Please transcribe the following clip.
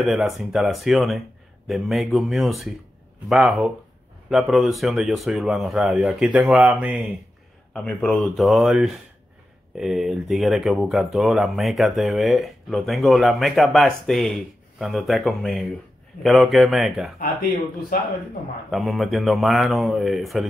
De las instalaciones de Make Good Music bajo la producción de Yo Soy Urbano Radio. Aquí tengo a mi productor, el tigre que busca todo, la Meca TV. Lo tengo, la Meca Backstage, cuando está conmigo. ¿Qué es lo que es, Meca? Activo, tú sabes, metiendo mano. Estamos metiendo mano.